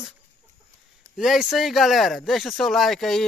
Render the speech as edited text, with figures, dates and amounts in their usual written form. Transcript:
E é isso aí, galera. Deixa o seu like aí.